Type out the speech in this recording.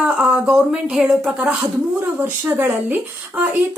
Government ಹೇಳೋ ಪ್ರಕಾರ 13 ವರ್ಷಗಳಲ್ಲಿ ಈ.